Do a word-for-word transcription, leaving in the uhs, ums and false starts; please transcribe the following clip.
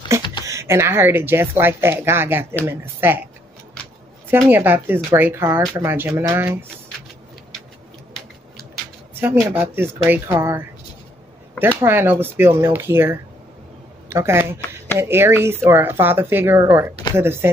And I heard it just like that. God got them in a sack. Tell me about this gray car for my Geminis. Tell me about this gray car. They're crying over spilled milk here. Okay. And Aries or a father figure or could have sent